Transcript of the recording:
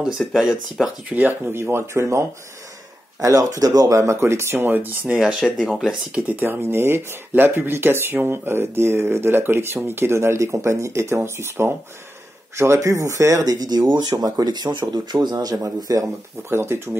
De cette période si particulière que nous vivons actuellement. Alors tout d'abord, ma collection Disney Hachette des grands classiques était terminée. La publication de la collection Mickey, Donald et compagnie était en suspens. J'aurais pu vous faire des vidéos sur ma collection, sur d'autres choses, hein. J'aimerais vous présenter tous mes